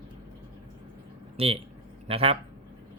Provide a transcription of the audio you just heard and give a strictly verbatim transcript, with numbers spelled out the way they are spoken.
นี่นะครับ